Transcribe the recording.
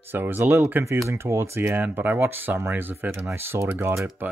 So it was a little confusing towards the end, but I watched summaries of it and I sort of got it. But